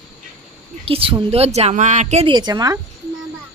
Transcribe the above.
কি সুন্দর জামা, কে দিয়েছে মা? বাবা।